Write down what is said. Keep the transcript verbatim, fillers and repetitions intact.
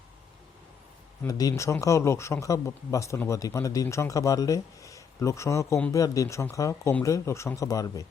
মানে দিন সংখ্যা ও লোক সংখ্যা বাস্তানুপাতিক, মানে দিন সংখ্যা বাড়লে লোক সংখ্যা কমবে আর দিন সংখ্যা কমলে লোক সংখ্যা বাড়বে।